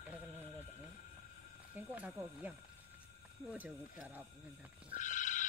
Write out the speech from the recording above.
Kira kena kocaknya. Engko' tako' kèya. Oh, jauh cara apa kan tako'.